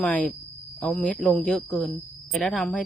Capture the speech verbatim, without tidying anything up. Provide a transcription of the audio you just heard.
ใหม่เอาเม็ดลงเยอะเกิน แล้วทำให้